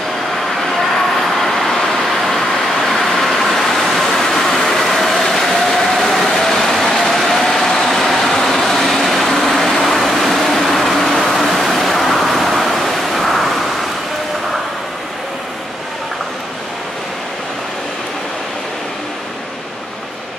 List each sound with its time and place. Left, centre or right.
1.2 s vehicle: centre